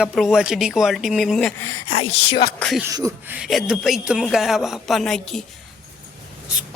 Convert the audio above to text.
Pro HD quality में ये Dubai ਤੋਂ ਮੰਗਾਇਆ ਵਾ ਆਪਾਂ ਨਾਈਕੀ।